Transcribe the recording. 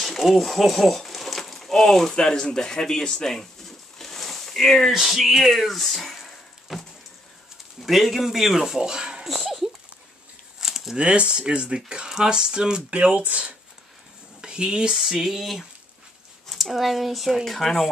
Oh, ho, ho. Oh, if that isn't the heaviest thing. Here she is. Big and beautiful. This is the custom-built PC. And let me show you. I kind of